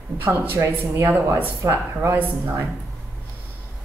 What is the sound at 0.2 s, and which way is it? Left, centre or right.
Speech, right.